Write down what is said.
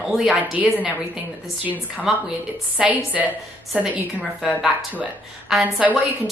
All the ideas and everything that the students come up with, it saves it so that you can refer back to it. And so what you can